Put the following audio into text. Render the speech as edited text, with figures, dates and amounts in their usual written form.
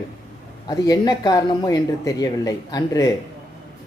அது என்ன காரணமோ என்று தெரியவில்லை. அன்று.